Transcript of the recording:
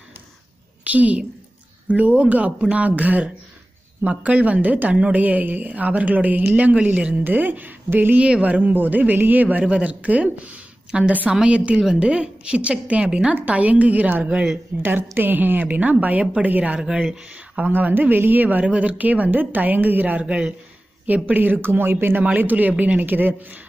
கி லோக் அப்னா கர், மக்கள் வந்து தன்னுடைய அவர்களுடைய இல்லங்களிலிருந்து வெளியே வரும்போது, வெளியே வருவதற்கு அந்த சமயத்தில் வந்து ஹிச்சக்தே அப்படின்னா தயங்குகிறார்கள், டர்த்தேஹே அப்படின்னா பயப்படுகிறார்கள். அவங்க வந்து வெளியே வருவதற்கே வந்து தயங்குகிறார்கள். எப்படி இருக்குமோ, இப்போ இந்த மழைத்துளி எப்படி நினைக்குது?